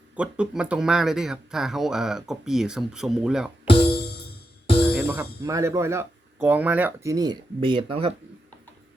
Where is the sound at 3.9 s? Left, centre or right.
Left.